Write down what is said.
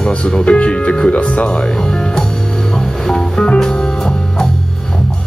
ますので聞いてください。